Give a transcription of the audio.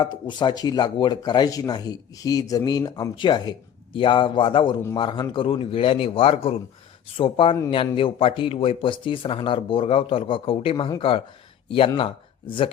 ऊसाची लागवड करायची नाही, ही जमीन आमची आहे, या वादावरून मारहाण करून विळ्याने वार करून सोपान ज्ञानदेव पाटील, वय 35, राहणार बोरगाव, तालुका कवठे महांकाळ यांना जखमी.